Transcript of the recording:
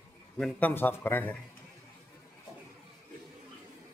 Minute में साफ करें हैं।